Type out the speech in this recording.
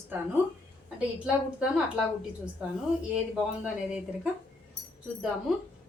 చూస్తాను. అంటే ఇట్లా కుడతాను, అట్లా కుట్టి చూస్తాను, ఏది బాగుందో అనేది అయితే చూద్దాము.